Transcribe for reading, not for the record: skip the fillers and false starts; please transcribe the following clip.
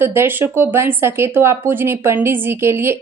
तो दर्शकों, बन सके तो आप पूजनीय पंडित जी के लिए